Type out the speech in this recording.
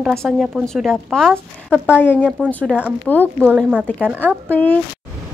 Rasanya pun sudah pas, pepayanya pun sudah empuk, boleh matikan api.